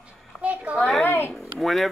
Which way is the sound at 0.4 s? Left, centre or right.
Right.